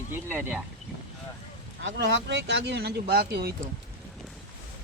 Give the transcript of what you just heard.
કેટલે રહ્યા? આકરો આકરો એક આગેવાન હજુ બાકી હોય તો.